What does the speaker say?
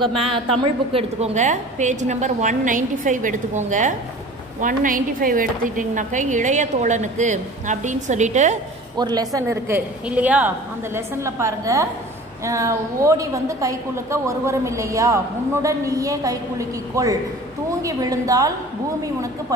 உங்கள் தமிழ் புக் எடுத்துக்கோங்க. Page number 195 எடுத்துக்கோங்க. 195 எடுத்துக்கிட்டிங்கனாக்கா இளைய தோழனுக்கு அப்படின்னு சொல்லிட்டு ஒரு லெசன் இருக்குது இல்லையா? அந்த லெசனில் பாருங்கள், ஓடி வந்து கை குலுக்க ஒருவரும் இல்லையா, உன்னுடன் நீயே கை குலுக்கிக்கொள், தூங்கி விழுந்தால் பூமி உனக்கு.